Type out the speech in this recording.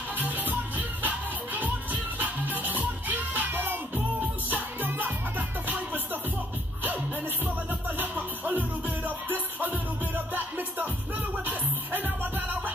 But I'm boom, shakalaka. I got the fragrance, the funk, and it's smelling up the hip hop. A little bit of this, a little bit of that, mixed up, little with this, and now I got a rap.